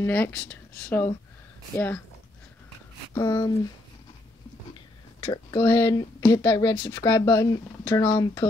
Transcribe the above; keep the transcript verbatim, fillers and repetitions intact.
Next. So, yeah. Um, go ahead and hit that red subscribe button, turn on post.